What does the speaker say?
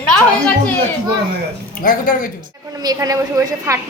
হয়ে গেছে। এখন আমি এখানে বসে বসে ফাট।